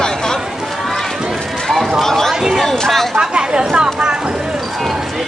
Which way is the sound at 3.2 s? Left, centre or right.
Right.